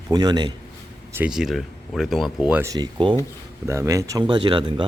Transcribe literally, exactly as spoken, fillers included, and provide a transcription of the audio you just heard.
본연의 재질을 오랫동안 보호할 수 있고, 그 다음에 청바지라든가.